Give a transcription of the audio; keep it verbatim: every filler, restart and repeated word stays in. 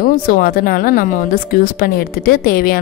So அதனால் நம்ம வந்து ஸ்க்யூஸ் பண்ணி எடுத்துகிட்டு தேவையான.